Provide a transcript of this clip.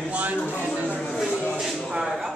1 and 3 and 5.